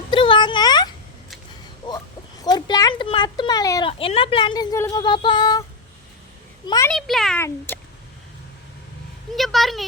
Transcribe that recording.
வாங்க, ஒரு பிளான்ட் மரத்து மேலே ஏறும். என்ன பிளான்ட்னு சொல்லுங்க பார்ப்போம். Money plant. இங்கே பாருங்க.